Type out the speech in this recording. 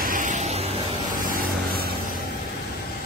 (no speech)